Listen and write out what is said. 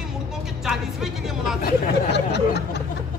मुर्दों के 40वें के लिए मुनासिब है।